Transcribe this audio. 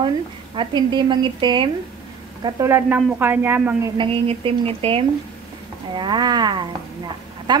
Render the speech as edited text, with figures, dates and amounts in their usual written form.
At hindi mangitim. Katulad ng mukha niya, nangingitim-ngitim. Ayan. Tama.